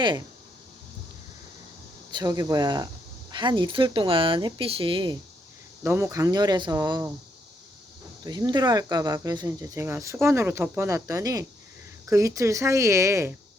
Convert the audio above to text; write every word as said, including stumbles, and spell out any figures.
저기 뭐야, 한 이틀 동안 햇빛이 너무 강렬해서 또 힘들어 할까봐 그래서 이제 제가 수건으로 덮어놨더니 그 이틀 사이에.